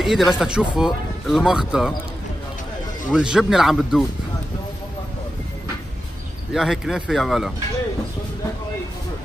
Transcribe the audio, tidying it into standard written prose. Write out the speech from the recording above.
ايدي بس تشوفوا المغطى والجبنه اللي عم بتدوب. يا هيك كنافه يا بلا.